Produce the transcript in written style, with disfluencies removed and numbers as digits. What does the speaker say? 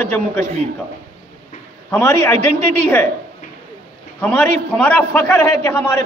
जम्मू कश्मीर का, हमारी आइडेंटिटी है, हमारा फख्र है कि हमारे।